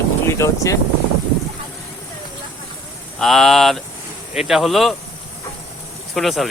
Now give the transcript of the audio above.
ঘুগনিটা হচ্ছে। আর এটা হলো ছোট শালি।